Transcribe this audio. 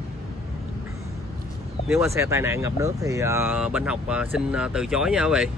Nếu mà xe tai nạn ngập nước thì bên Học xin từ chối nha quý vị.